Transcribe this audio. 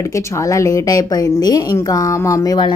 ఇప్పటికే చాలా లేట్ అయిపోయింది. ఇంకా మా మమ్మీ వాళ్ళ.